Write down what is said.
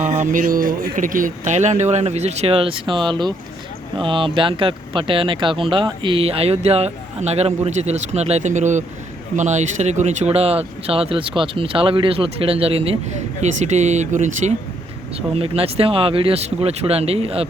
మీరు ఇక్కడికి థాయిలాండ్ ఎవరైనా విజిట్ చేయాల్సిన వాళ్ళు బ్యాంకాక్, పట్టాయానే కాకుండా ఈ అయోధ్య నగరం గురించి తెలుసుకున్నట్లయితే మీరు మన హిస్టరీ గురించి కూడా చాలా తెలుసుకోవచ్చు. నేను చాలా వీడియోస్లో తీయడం జరిగింది ఈ సిటీ గురించి. సో మీకు నచ్చితే ఆ వీడియోస్ని కూడా చూడండి.